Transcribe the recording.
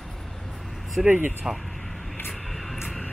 쓰레기차.